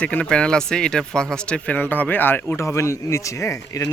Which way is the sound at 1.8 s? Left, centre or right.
Left.